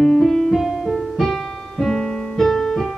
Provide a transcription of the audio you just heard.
(no speech)